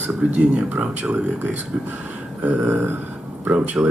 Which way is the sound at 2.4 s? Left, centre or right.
Right.